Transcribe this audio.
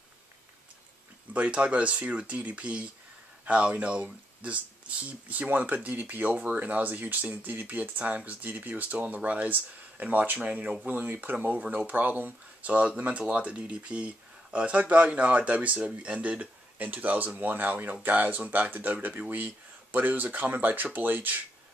But he talked about his feud with DDP, how, you know, just he wanted to put DDP over, and that was a huge thing to DDP at the time because DDP was still on the rise, and Macho Man, you know, willingly put him over, no problem. So that meant a lot to DDP. Talked about, you know, how WCW ended in 2001, how, you know, guys went back to WWE, but it was a comment by Triple H.